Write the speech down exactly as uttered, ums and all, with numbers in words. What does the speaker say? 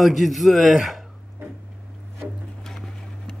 きつい。